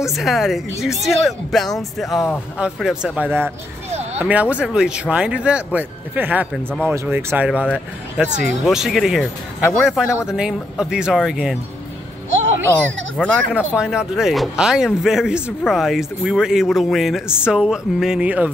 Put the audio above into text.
Had it. Did you see how it bounced it? Oh, I was pretty upset by that. I mean, I wasn't really trying to do that, but if it happens, I'm always really excited about it. Let's see. Will she get it here? I want to find out what the name of these are again. Oh, man. Oh, we're not going to find out today. I am very surprised we were able to win so many of